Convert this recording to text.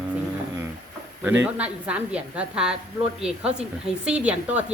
สิงหา อืม ตอนนี้ เขานัดอีก3 เดือนถ้าลดอีกเขาสิให้4 เดือนต่อ.